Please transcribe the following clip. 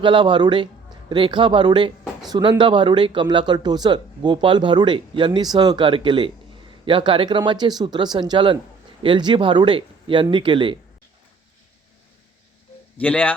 कला भारुडे, रेखा भारुडे, सुनंदा भारुडे, कमलाकर ठोसर, गोपाल भारुडे यांनी सहकार्य केले. या कार्यक्रमाचे सूत्रसंचालन LG Bharude यांनी केले. गेल्या.